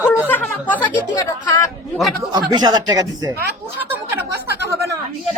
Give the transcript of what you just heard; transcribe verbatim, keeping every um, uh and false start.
আমার কথা কি তুই এটা থাক। বিশ হাজার টাকা দিছে। হ্যাঁ, তোর সাথে মুখে বসে থাকা হবে না।